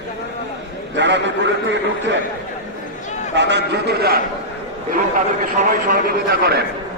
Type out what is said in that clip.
যারা মিরপুরের থেকে ঢুকছেন তারা দ্রুত যান এবং তাদেরকে সবাই সহযোগিতা করেন।